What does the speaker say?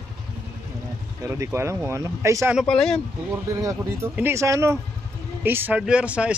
Ayan. Pero di ko alam kung ano. Ay, sa ano pala yan? Order nga ako dito. Hindi, sa ano? Ace Hardware sa